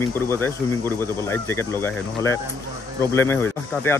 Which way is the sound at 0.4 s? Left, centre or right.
Centre.